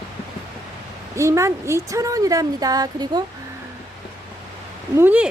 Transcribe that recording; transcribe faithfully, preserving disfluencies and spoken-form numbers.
이만 이천 원이랍니다. 그리고 무늬.